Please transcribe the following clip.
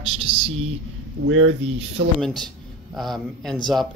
To see where the filament ends up.